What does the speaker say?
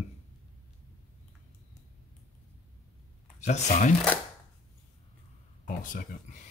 Is that signed? Hold on a second.